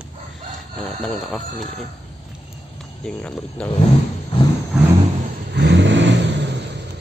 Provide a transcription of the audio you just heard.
ដឹងទាំងអស់គ្នាយើងអត់ដូចនៅ។